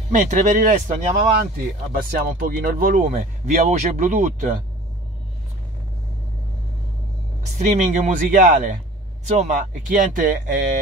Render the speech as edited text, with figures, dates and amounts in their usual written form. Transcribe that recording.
Mentre per il resto andiamo avanti, abbassiamo un pochino il volume, via voce Bluetooth, streaming musicale, insomma il cliente.